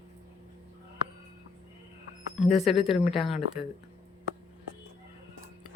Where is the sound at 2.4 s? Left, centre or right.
Centre.